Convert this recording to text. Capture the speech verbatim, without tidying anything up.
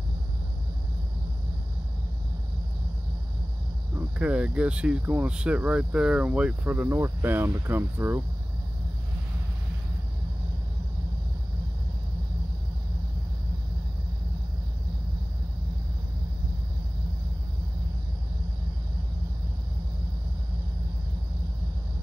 Okay, I guess he's gonna sit right there and wait for the northbound to come through.